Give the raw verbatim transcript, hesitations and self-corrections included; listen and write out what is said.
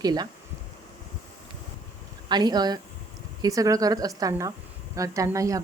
केला. आणि हे सगळं करत असताना त्यांना ह्या.